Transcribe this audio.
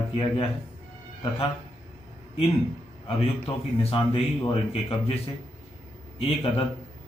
किया गया है तथा इन अभियुक्तों की निशानदेही और इनके कब्जे से एक अदद।